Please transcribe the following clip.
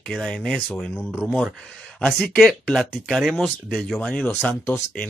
Queda en eso, en un rumor. Así que platicaremos de Giovani Dos Santos en